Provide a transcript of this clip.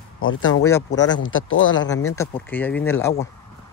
Ahorita me voy a apurar a juntar todas las herramientas porque ya viene el agua.